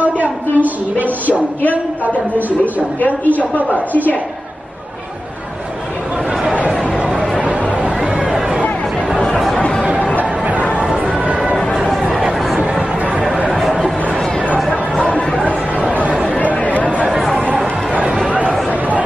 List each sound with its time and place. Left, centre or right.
0.0 s speech: right
2.3 s a woman's voice: left
3.3 s a woman's voice: right
8.0 s a sound: right
10.4 s a sound: right
11.7 s chatter: centre
13.5 s a sound: centre
14.7 s chatter: left
16.6 s chatter: left
17.1 s chatter: centre
18.7 s chatter: right